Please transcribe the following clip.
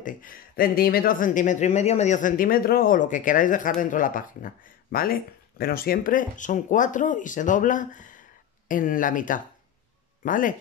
Centímetro, centímetro y medio, medio centímetro o lo que queráis dejar dentro de la página, ¿vale? Pero siempre son 4 y se dobla en la mitad, ¿vale?